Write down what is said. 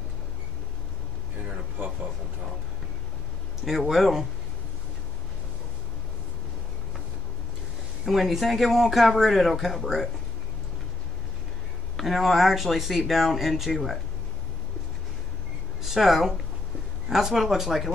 And it'll puff up on top. It will. And when you think it won't cover it, it'll cover it. And it will actually seep down into it. So, that's what it looks like. It